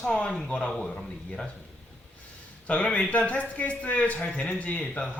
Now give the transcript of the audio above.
차원인 거라고 여러분들 이해를 하시면 됩니다. 자, 그러면 일단 테스트 케이스 잘 되는지 일단